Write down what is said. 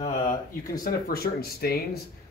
You can set it for certain stains.